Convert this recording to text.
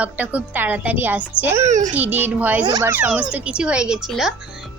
ব্লগটা খুব তাড়াতাড়ি আসছে, edit, voice over সমস্ত কিছু হয়ে গেছিলো।